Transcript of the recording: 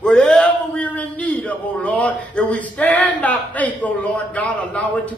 Whatever we are in need of, oh Lord, if we stand by faith, oh Lord God, allow it to